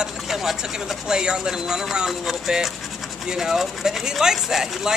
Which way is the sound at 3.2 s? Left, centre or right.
Centre.